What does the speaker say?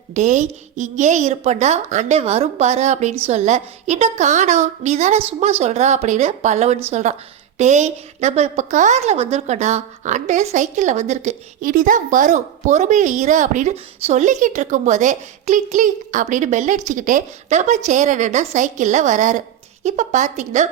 டேய் இங்கே இருப்பண்டா, அண்ணன் வரும் பாரு அப்படின்னு சொல்ல, இன்னும் காணோம், நீ தானே சும்மா சொல்கிற அப்படின்னு பல்லவன் சொல்கிறான். டேய் நம்ம இப்போ காரில் வந்திருக்கோண்டா, அண்ணன் சைக்கிளில் வந்திருக்கு, இனிதான் வரும், பொறுமையை இரு அப்படின்னு சொல்லிக்கிட்டு இருக்கும்போதே கிளிக் கிளிக் அப்படின்னு பெல் அடிச்சுக்கிட்டே நம்ம சேரனா சைக்கிளில் வராரு. இப்போ பார்த்தீங்கன்னா.